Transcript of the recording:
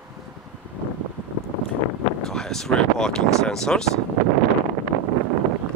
Car has rear parking sensors.